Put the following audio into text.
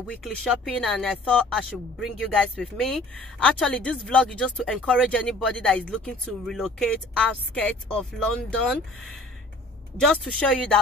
Weekly shopping, and I thought I should bring you guys with me. Actually, this vlog is just to encourage anybody that is looking to relocate outskirts of London, just to show you that.